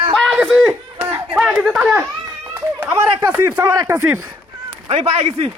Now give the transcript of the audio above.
পায়া গেছি, পায়া গেছি। তাহলে আমার একটা চিপস, আমার একটা চিপস আমি পায়ে গেছি।